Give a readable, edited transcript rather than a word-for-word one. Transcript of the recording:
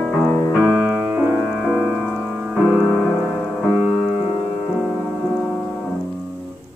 (no speech)